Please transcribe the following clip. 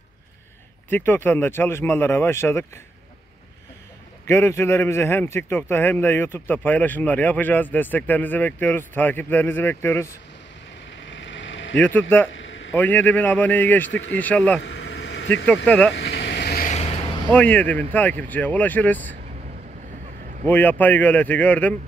TikTok'tan da çalışmalara başladık. Görüntülerimizi hem TikTok'ta hem de YouTube'da paylaşımlar yapacağız. Desteklerinizi bekliyoruz. Takiplerinizi bekliyoruz. YouTube'da 17.000 aboneyi geçtik. İnşallah TikTok'ta da 17.000 takipçiye ulaşırız. Bu yapay göleti gördüm.